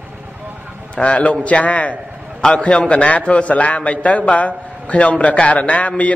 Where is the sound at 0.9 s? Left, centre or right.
Left.